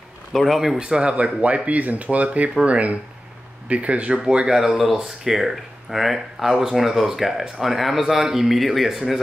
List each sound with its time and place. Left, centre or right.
0.3 s speech: centre
0.7 s speech: centre
1.1 s speech: right
4.6 s speech: centre